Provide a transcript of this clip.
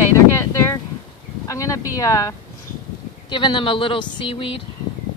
I'm gonna be giving them a little seaweed.